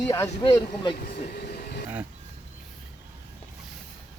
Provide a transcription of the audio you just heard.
আসবে এরকম লাগতেছে। হ্যাঁ।